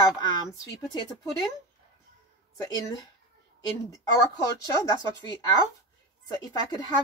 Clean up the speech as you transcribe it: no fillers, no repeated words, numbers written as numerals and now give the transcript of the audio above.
Have sweet potato pudding. So in our culture, that's what we have. So if I could have